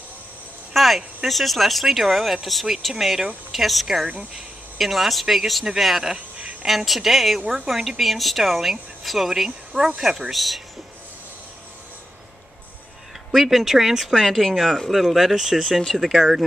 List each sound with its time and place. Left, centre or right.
0.7 s speech: centre
6.1 s speech: right
6.6 s speech: centre
13.3 s speech: centre